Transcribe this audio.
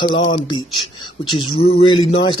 Kalan Beach, which is really nice.